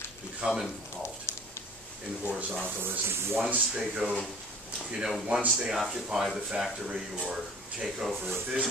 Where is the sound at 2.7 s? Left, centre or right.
Right.